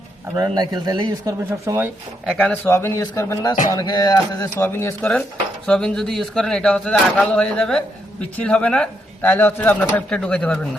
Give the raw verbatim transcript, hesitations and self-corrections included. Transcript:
আপনারা নারকেল তেলে ইউজ করবেন সবসময়, এখানে সয়াবিন ইউজ করবেন না। অনেকে আছে যে সয়াবিন ইউজ করেন, সয়াবিন যদি ইউজ করেন এটা হচ্ছে যে আটালো হয়ে যাবে, পিচ্ছিল হবে না, তাহলে হচ্ছে যে আপনার পাইপটা ঢুকাইতে পারবেন না।